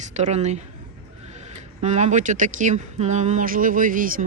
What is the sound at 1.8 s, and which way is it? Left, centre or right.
Speech, right.